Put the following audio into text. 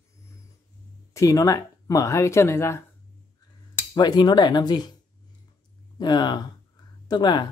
Thì nó lại mở hai cái chân này ra. Vậy thì nó để làm gì? Tức là.